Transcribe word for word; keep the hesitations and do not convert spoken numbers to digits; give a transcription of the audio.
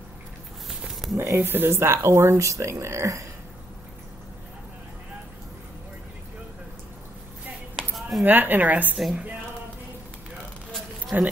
And the aphid is that orange thing there. Isn't that interesting? An